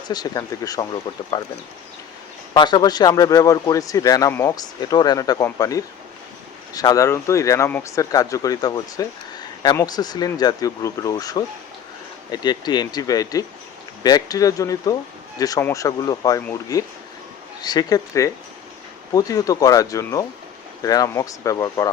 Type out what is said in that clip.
সেখান থেকে সংগ্রহ করতে পারবেন। পাশাপাশি আমরা ব্যবহার করেছি রেনামক্স, এটাও রেনাটা কোম্পানির। সাধারণত এই রেনামক্সের কার্যকারিতা হচ্ছে অ্যামক্সিসিলিন জাতীয় গ্রুপের ঔষধ। এটি একটি অ্যান্টিবায়োটিক। ব্যাকটেরিয়াজনিত যে সমস্যাগুলো হয় মুরগির, সেক্ষেত্রে প্রতিহত করার জন্য রেনামক্স ব্যবহার করা।